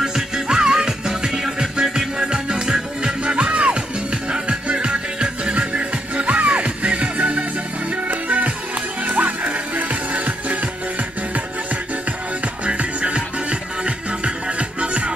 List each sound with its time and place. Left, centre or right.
0.0 s music: centre; by 10.6 s right
12.6 s music: right